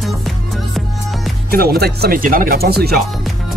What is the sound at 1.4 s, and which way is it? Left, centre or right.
Speech, right.